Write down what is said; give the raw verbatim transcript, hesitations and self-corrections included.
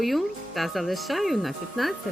Та залишаю на п'ятнадцять.